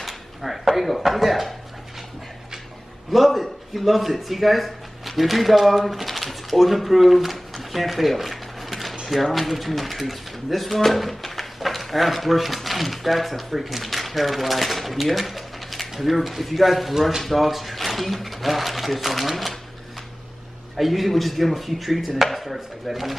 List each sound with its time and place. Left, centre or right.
0.0 s speech: centre
3.1 s speech: centre
20.7 s speech: centre